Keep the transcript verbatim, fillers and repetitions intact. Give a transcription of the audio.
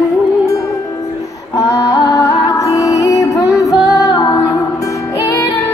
I keep on falling.